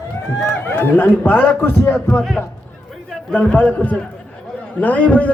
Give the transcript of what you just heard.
ನನಗೆ ಭಾಳ ಖುಷಿ ಆಯ್ತು ಮಾತ್ರ, ನನಗೆ ಭಾಳ ಖುಷಿ ಆಯ್ತು. ನಾಯಿ ಬೈದ.